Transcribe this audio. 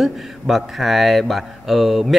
បាទខែបាទម